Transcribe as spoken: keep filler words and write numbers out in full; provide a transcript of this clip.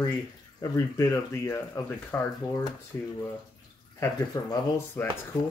Every, every bit of the, uh, of the cardboard to, uh, have different levels, so that's cool.